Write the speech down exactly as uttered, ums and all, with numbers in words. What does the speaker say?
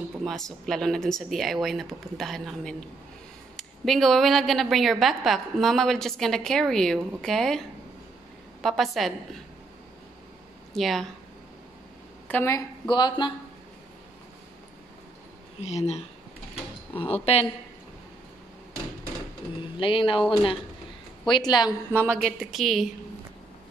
Pumasok, lalo na dun sa D I Y na pupuntahan namin. Bingo, we're not gonna bring your backpack. Mama will just gonna carry you, okay? Papa said. Yeah. Come here. Go out na. Ayan na. Oh, open. Mm, laging nauuna. Wait lang. Mama get the key.